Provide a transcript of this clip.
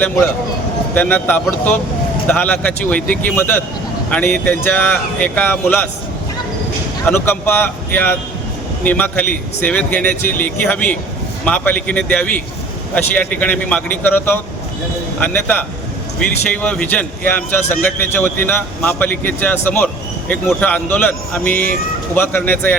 त्यामुळं त्यांना ताबडतोब 10 लाखाची वैद्यकीय मदत आणि त्यांच्या एका मुलास अनुकंपा या नियमाखाली सेवेत घेण्याची लेखी हमी महापालिकेने द्यावी, अशी या ठिकाणी आम्ही मागणी करत आहोत. अन्यथा वीरशैव व्हिजन या आमच्या संघटनेच्या वतीनं महापालिकेच्या समोर एक मोठं आंदोलन आम्ही उभा करण्याचा या.